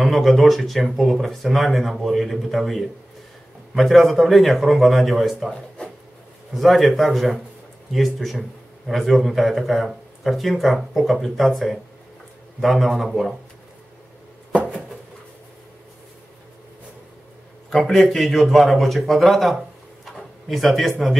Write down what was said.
Намного дольше, чем полупрофессиональные наборы или бытовые. Материал изготовления — хром-ванадиевая сталь. Сзади также есть очень развернутая такая картинка по комплектации данного набора. В комплекте идет два рабочих квадрата и, соответственно,